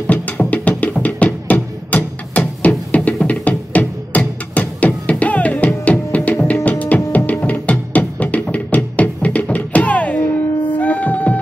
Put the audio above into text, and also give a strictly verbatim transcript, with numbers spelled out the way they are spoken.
(no speech)